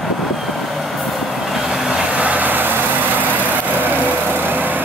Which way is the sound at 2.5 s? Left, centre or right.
Right.